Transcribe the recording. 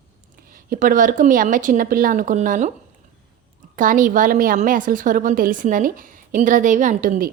ఇప్పటి వరకు మీ అమ్మాయి చిన్నపిల్ల అనుకున్నాను, కానీ ఇవాళ మీ అమ్మాయి అసలు స్వరూపం తెలిసిందని ఇంద్రాదేవి అంటుంది.